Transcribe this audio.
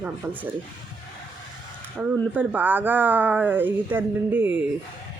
Compulsory. అవి ఉల్లిపాయలు బాగా ఎగుతాయండి.